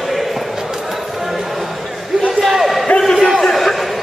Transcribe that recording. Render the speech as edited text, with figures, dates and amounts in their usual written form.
Hand position.